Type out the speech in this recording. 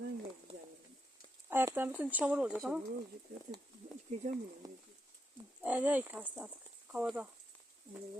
Ayaklarım bütün çamur olacak ama. Çamur olacak zaten. Yıkayacağım bunu. Evde yıkarsın artık. Kovada.